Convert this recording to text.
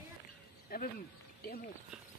अबे।